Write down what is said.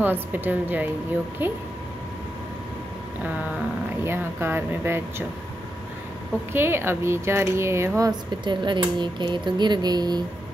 Hospital जाएगी। Okay, यहाँ car में बैठ जाओ। ओके, अब ये जा रही है हॉस्पिटल। अरे ये क्या, ये तो गिर गई।